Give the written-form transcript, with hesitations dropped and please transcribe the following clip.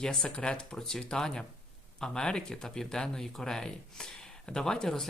Є секрет процвітання Америки та Південної Кореї. Давайте розглянемо.